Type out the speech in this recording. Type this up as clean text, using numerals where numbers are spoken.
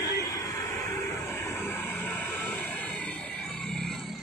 (no speech)